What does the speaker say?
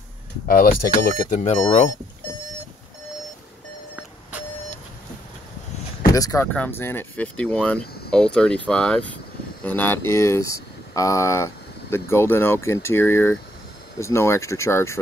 Let's take a look at the middle row. This car comes in at 51,035, and that is the golden oak interior. There's no extra charge for